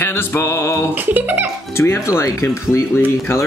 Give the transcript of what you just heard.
Tennis ball. Do we have to like completely color